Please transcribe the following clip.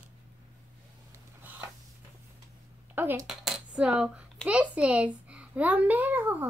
Okay, so this is the middle.